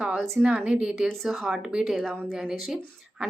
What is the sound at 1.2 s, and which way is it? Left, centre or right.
Speech, centre.